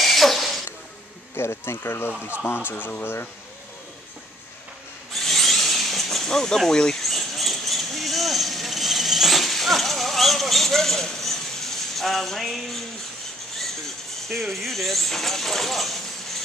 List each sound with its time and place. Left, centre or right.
0.0 s rodents: centre
1.3 s speech: left
2.7 s speech: left
5.1 s a sound: centre
6.7 s speech: centre
7.0 s a sound: centre
14.3 s speech: centre